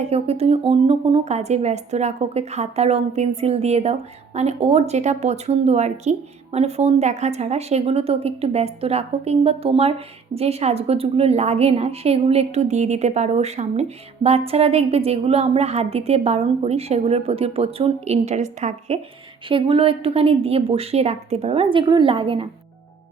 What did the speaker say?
ওকে তুমি অন্য কোনো কাজে ব্যস্ত রাখো, ওকে খাতা রং পেন্সিল দিয়ে দাও, মানে ওর যেটা পছন্দ আর কি, মানে ফোন দেখা ছাড়া, সেগুলো তো ওকে একটু ব্যস্ত রাখো, কিংবা তোমার যে সাজগোজগুলো লাগে না সেগুলো একটু দিয়ে দিতে পারো ওর সামনে। বাচ্চারা দেখবে যেগুলো আমরা হাত দিতে বারণ করি সেগুলোর প্রতি প্রচুর ইন্টারেস্ট থাকে, সেগুলো একটুখানি দিয়ে বসিয়ে রাখতে পারো, মানে যেগুলো লাগে না।